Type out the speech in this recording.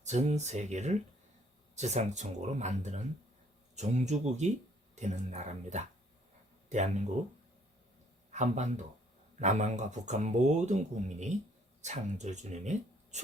전 세계를 지상천국으로 만드는 종주국이 되는 나라입니다. 대한민국, 한반도, 남한과 북한 모든 국민이 창조주님의